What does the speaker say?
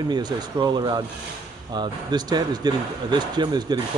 Me as I stroll around. This gym is getting.